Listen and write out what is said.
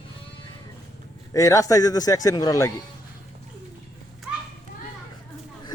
এই রাস্তায় যেতেছে অ্যাক্সিডেন্ট করার লাগি।